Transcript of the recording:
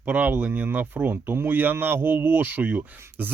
Відправлені на фронт. Тому я наголошую.